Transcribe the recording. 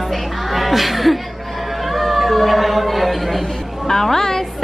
All right.